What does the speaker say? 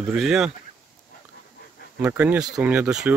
Друзья, наконец-то у меня дошли.